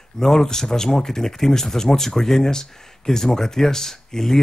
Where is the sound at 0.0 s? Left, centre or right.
Centre.